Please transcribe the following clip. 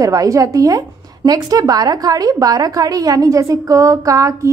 करवाई जाती है। नेक्स्ट है बारह खाड़ी। बारह खाड़ी यानी जैसे क, का, की।